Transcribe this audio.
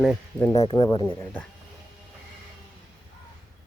ഇതുണ്ടാക്കുന്നത് പറഞ്ഞുതരാം കേട്ടോ.